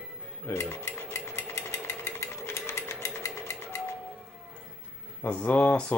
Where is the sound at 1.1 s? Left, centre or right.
Left.